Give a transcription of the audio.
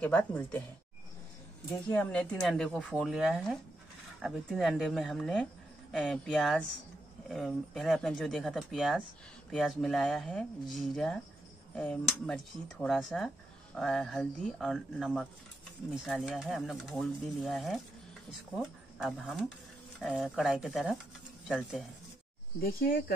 के बाद मिलते हैं। देखिए हमने 3 अंडे को फोड़ लिया है। अभी 3 अंडे में हमने प्याज, पहले आपने जो देखा था प्याज मिलाया है, जीरा, मिर्ची थोड़ा सा, हल्दी और नमक मिला लिया है। हमने घोल भी लिया है इसको। अब हम कढ़ाई की तरफ चलते हैं। देखिए।